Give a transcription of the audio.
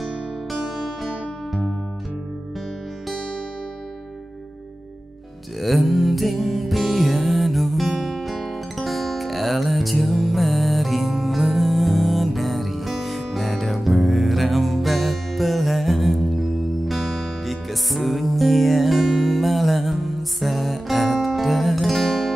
Denting piano kala jemari menari, nada merambat pelan di kesunyian malam saat.